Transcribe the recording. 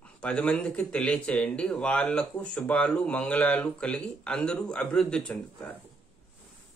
10 మందికి తెలియచేయండి. వాళ్లకు శుభాలు మంగళాలు కలిగి అందరూ అభివృద్ధి చెందుతారు.